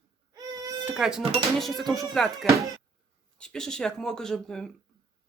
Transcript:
Czekajcie, no bo koniecznie chcę tą szufladkę. Śpieszę się, jak mogę, żeby.